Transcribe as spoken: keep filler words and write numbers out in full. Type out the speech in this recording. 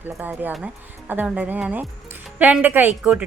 കാര്യമാണ്. അതുകൊണ്ട് തന്നെ ഞാൻ രണ്ട് കൈക്കോട്ട്.